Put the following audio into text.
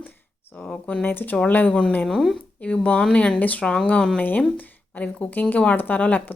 So కొన్ని అయితే చూడలేదు కూడా నేను. ఇవి బాగున్నాయండి, స్ట్రాంగ్గా ఉన్నాయి. మరి ఇవి కుకింగ్కి వాడతారో లేకపోతే.